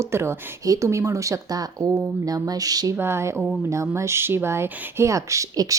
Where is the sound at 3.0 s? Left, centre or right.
Right.